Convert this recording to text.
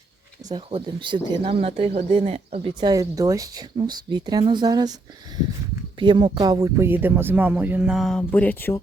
Заходимо сюди. Нам на 3 години обіцяють дощ. Ну, вітряно зараз. П'ємо каву і поїдемо з мамою на бурячок.